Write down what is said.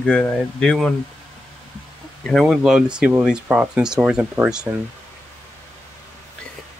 Good. I would love to see all these props in stores in person.